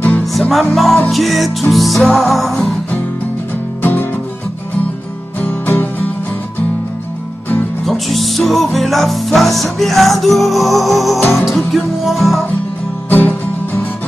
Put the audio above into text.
Ça m'a manqué tout ça. Quand tu sauvais la face à bien d'autres que moi.